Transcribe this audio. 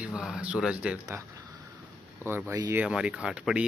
वाह सूरज देवता। और भाई ये हमारी खाट पड़ी।